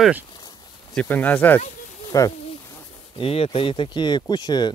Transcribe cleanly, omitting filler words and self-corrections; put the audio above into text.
Типа назад, пап. И это, и такие кучи.